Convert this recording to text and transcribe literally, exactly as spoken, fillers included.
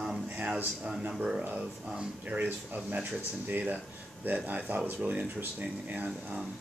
Um, has a number of um, areas of metrics and data that I thought was really interesting, and um,